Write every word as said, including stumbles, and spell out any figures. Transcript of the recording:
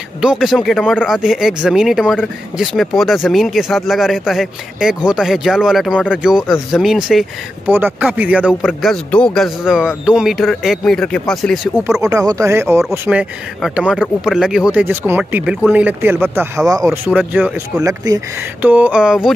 दो किस्म के टमाटर आते हैं, एक ज़मीनी टमाटर जिसमें पौधा ज़मीन के साथ लगा रहता है, एक होता है जाल वाला टमाटर जो ज़मीन से पौधा काफ़ी ज़्यादा ऊपर गज़ दो गज़ दो मीटर एक मीटर के फासले से ऊपर उठा होता है और उसमें टमाटर ऊपर लगे होते हैं जिसको मिट्टी बिल्कुल नहीं लगती, अलबत्ता हवा और सूरज इसको लगती है। तो वो।